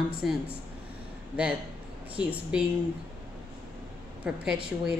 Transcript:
Nonsense that keeps being perpetuated.